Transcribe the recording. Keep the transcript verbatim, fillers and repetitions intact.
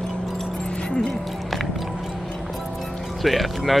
So yeah, so now